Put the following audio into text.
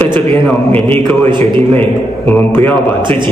在这边呢，勉励各位学弟妹，我们不要把自己。